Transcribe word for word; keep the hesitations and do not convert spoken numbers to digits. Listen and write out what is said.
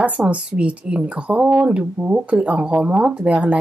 Ensuite une grande boucle, on remonte vers la